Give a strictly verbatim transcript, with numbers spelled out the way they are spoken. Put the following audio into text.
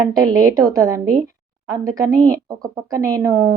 అంటే లేట్ అవుతుందండి. అందుకని ఒక పక్క నేను.